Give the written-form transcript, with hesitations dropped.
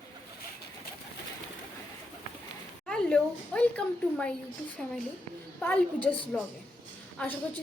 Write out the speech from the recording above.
Hello, welcome to my YouTube family Pal Puja's ব্লগে। আশা করছি।